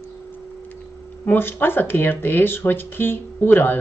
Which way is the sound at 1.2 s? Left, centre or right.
Left.